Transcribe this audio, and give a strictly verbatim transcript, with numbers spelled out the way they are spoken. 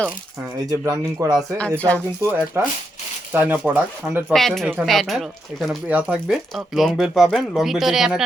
হ্যাঁ, এই যে ব্র্যান্ডিং করা আছে, আচ্ছা। এটাও কিন্তু একটা China product hundred percent. Pedro, এখানে আপনার Pedro। এখানে ইয়া থাকবে, Okay. Long belt পাবেন, লং বেল্ট এখানে। ভিতরে আপনার।